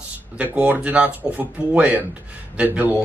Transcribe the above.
The coordinates of a point that belongs.